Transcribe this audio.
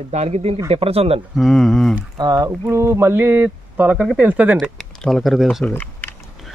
దానికి దీనికి డిఫరెన్స్ ఉందండి. ఇప్పుడు మళ్ళీ తొలకరికి తెలుస్తుందండి. తొలకరి తెలుస్తుంది.